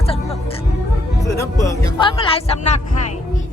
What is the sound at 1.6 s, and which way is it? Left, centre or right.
Speech, centre.